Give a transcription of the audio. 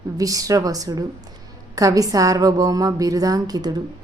విశ్రవసుడు కవి సార్వభౌమ బిరుదాంకితుడు.